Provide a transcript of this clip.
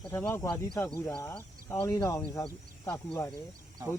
ပထမဂွာသီးစခူးတာ 14000 စခူးရတယ်။